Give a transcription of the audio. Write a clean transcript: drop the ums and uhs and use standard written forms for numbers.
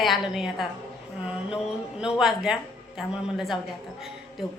आलं नाही आता. 9 वाजल्या, त्यामुळे म्हणलं जाऊ द्या आता. देव.